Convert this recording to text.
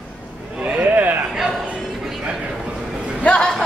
Yeah.